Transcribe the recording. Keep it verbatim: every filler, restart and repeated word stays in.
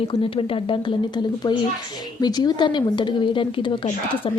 మీకున్నటువంటి అడ్డంకులన్నీ తొలగిపోయి మీ జీవితాన్ని ముందడుగు వేయడానికి ఇది ఒక అద్భుత సమయం.